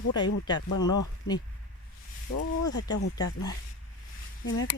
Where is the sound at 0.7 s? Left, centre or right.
Left.